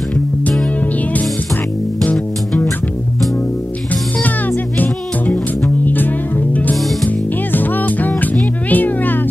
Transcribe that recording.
Yeah, philosophy, yeah, is walk on slippery rocks.